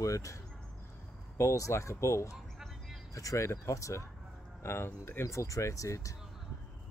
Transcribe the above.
Bowles Like a Bull portrayed a potter and infiltrated.